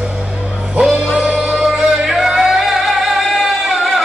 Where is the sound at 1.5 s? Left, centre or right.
Centre.